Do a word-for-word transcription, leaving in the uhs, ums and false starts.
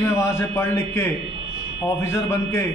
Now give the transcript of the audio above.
मैं वहाँ से पढ़ लिख के ऑफिसर बन के।